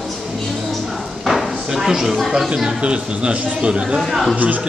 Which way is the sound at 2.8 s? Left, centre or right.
Right.